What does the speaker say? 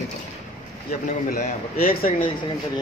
ये अपने को मिला है यहाँ पर। एक सेकंड, एक सेकंड सर।